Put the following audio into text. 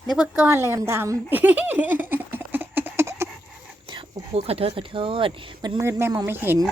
นึกว่าก้อนอะไรดำๆ โอ้โหขอโทษขอโทษมันมืดแม่มองไม่เห็น